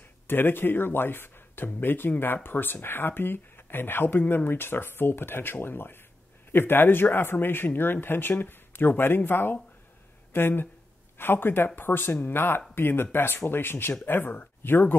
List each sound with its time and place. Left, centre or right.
0.3 s speech: left